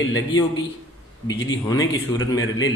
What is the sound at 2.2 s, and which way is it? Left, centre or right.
Speech, left.